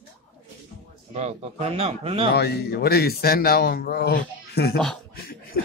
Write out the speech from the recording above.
Bro, put him down. Put him down. No, what did you send that one, bro?